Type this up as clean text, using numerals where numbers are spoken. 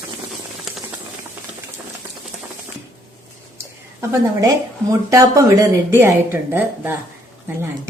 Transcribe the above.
അപ്പൊ നമ്മുടെ മുട്ടാപ്പം ഇവിടെ റെഡി ആയിട്ടുണ്ട്. ദാ നല്ല.